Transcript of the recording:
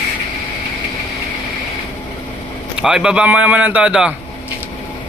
Okay, baba mo naman ng todo.